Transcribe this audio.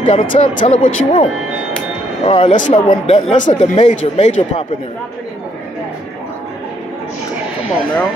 You got to tell it what you want. All right, let's let one. Let's let the major pop in there. Come on now.